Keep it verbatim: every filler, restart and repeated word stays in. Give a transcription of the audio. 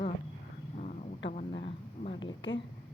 ಊಟವನ್ನು ಮಾಡಲಿಕ್ಕೆ.